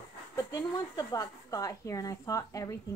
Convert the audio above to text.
But then once the box got here and I saw everything